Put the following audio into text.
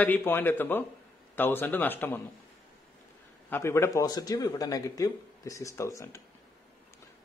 ഈ പോയിന്റ് എത്തുമ്പോൾ 1000 നഷ്ടം വന്നു. അപ്പൊ ഇവിടെ പോസിറ്റീവ്, ഇവിടെ negative, this is 1000.